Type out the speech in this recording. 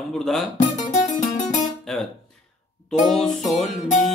Burada. Evet. Do, sol, mi,